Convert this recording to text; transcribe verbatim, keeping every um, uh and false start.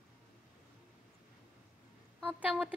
All done with the